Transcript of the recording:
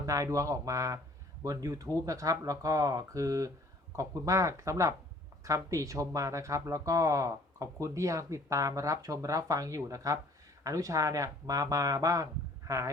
นายดวงออกมาบน YouTube นะครับ แล้วก็คือขอบคุณมากสำหรับคำติชมมานะครับ แล้วก็ขอบคุณที่ยังติดตามรับชมรับฟังอยู่นะครับ อนุชาเนี่ยมาบ้างหาย